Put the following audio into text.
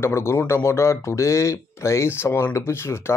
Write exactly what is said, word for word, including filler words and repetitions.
Tomato Guru tomato today price seven hundred rupees start.